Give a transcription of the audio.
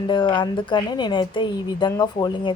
అందుకనే నేనైతే ఈ విధంగా ఫోల్డింగ్.